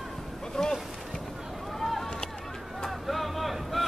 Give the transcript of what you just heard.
Control.